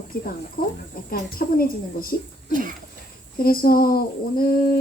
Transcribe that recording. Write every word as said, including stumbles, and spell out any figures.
덥지도 않고 약간 차분해지는 곳이. 그래서 오늘.